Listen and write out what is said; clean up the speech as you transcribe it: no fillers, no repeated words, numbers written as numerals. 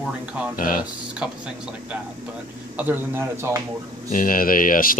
Boarding contests, a couple things like that. But other than that, it's all motorless. And are they